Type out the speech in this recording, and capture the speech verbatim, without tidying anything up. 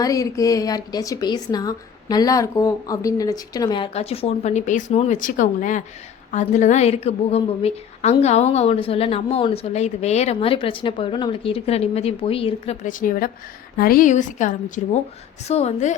மாதிரி இருக்குது, யார்கிட்டயாச்சும் பேசினா நல்லாயிருக்கும் அப்படின்னு நினச்சிக்கிட்டு நம்ம யாருக்காச்சும் ஃபோன் பண்ணி பேசணும்னு வச்சுக்கோங்களேன், அதில் தான் இருக்குது பூகம்பமே. அங்கே அவங்க ஒன்று சொல்ல, நம்ம ஒன்று சொல்ல, இது வேறு மாதிரி பிரச்சனை போயிடும். நம்மளுக்கு இருக்கிற நிம்மதியும் போய் இருக்கிற பிரச்சனையை விட நிறைய யோசிக்க ஆரம்பிச்சிடுவோம். ஸோ வந்து.